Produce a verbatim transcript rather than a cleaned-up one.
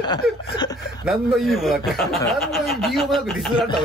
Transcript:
何の意味もなく、何の理由もなくディスられた。